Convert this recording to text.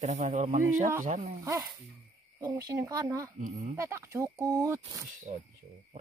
Kalau manusia di sana. Wong sini kana. Petak jukut. Ojo.